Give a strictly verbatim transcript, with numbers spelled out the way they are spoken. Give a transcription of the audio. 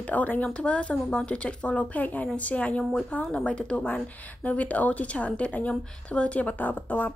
វីដេអូដែលខ្ញុំធ្វើសូមបងបងជួយចុច follow page ហើយនិង share ខ្ញុំមួយផងដើម្បីទទួលបាននូវវីដេអូជាច្រើនទៀតដែលខ្ញុំធ្វើជាបន្តបន្ទាប់។